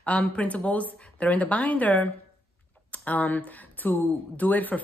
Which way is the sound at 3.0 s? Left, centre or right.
Left.